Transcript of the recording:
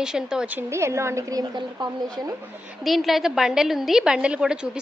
తో వచ్చింది, yellow and cream colour combination. దీంట్లో అయితే బండెల్ ఉంది, బండెల్ కూడా చూపిస్తాను.